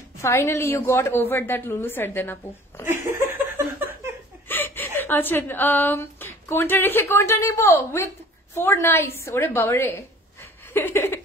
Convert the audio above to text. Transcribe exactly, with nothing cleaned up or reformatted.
Finally you got over that Lulu sir then আপু। আচ্ছা, um, কোনটা রেখে কোনটা নিব with four nice? ওরে বাবারে।